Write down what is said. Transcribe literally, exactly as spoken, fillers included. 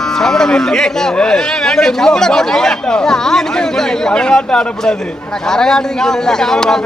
கரகாட்டம் ஆடக்கூடாது. கரகாட்டத்துக்கு சொல்லல.